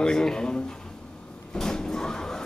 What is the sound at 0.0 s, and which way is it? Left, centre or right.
Speech, centre.